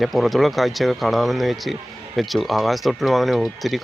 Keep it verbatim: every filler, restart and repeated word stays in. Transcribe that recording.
പിന്നെ പുറത്തുള്ള കാഴ്ചയൊക്കെ കാണാമെന്ന് വെച്ച് വെച്ചു. ആകാശത്തൊട്ടിലും അങ്ങനെ ഒത്തിരി.